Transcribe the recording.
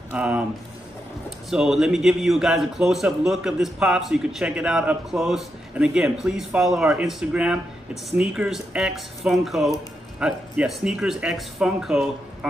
So let me give you guys a close-up look of this pop so you can check it out up close. And again, please follow our Instagram. It's SneakersX Funko. SneakersX Funko.